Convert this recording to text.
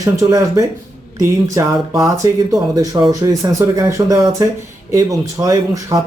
চলে আসবে। 3, 4, 5-এ কিন্তু আমাদের সরাসরি সেন্সরের কানেকশন দেওয়া আছে এবং 6 এবং 7।